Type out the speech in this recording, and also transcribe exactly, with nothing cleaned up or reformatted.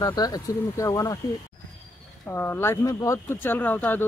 रहा था। एक्चुअली में क्या हुआ ना कि लाइफ में बहुत कुछ चल रहा होता है।